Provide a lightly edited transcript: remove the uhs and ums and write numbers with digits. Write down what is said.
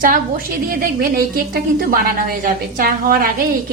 চা বসিয়ে দিয়ে দেখবেন এই কেকটা কিন্তু বানানো হয়ে যাবে। চা হওয়ার আগে এই